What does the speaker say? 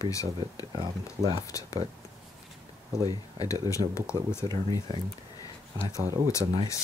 Of it left, but really, there's no booklet with it or anything. And I thought, oh, it's a nice